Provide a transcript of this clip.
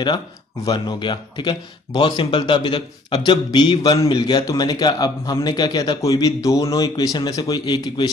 मेरा 1 हो गया, ठीक है। बहुत सिंपल था अभी तक। अब जब b 1 मिल गया तो मैंने क्या, अब हमने क्या किया था, कोई भी दोनों इक्वेशन में से कोई एक इक्वेशन।